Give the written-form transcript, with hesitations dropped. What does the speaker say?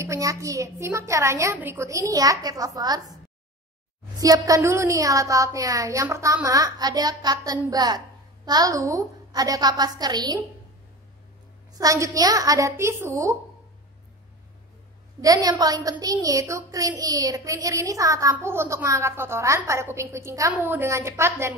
Penyakit. Simak caranya berikut ini ya, cat lovers. Siapkan dulu nih alat-alatnya. Yang pertama ada cotton bud, lalu ada kapas kering, selanjutnya ada tisu, dan yang paling penting yaitu clean ear. Clean ear ini sangat ampuh untuk mengangkat kotoran pada kuping kucing kamu dengan cepat dan